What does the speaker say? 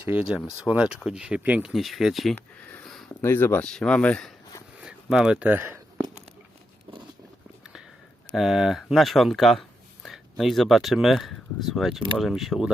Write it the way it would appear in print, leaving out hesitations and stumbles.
Jedziemy. Słoneczko dzisiaj pięknie świeci. No i zobaczcie, mamy te nasionka. No i zobaczymy. Słuchajcie, może mi się uda.